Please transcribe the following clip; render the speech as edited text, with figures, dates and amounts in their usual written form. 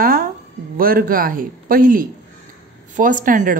वर्ग आहे, पहिली, फर्स्ट स्टँडर्ड.